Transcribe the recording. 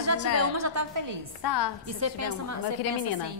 Se já tiver uma, já tá feliz. Tá. E você pensa, uma, eu queria menina. Assim,